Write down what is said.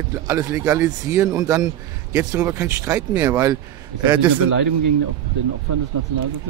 Alles legalisieren und dann jetzt darüber kein Streit mehr, weil Ist das nicht eine Beleidigung gegen den Opfern des Nationalsozialismus?